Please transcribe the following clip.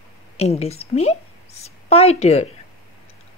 English में spider.